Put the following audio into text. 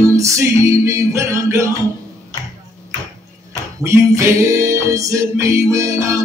To see me when I'm gone? Will you visit me when I'm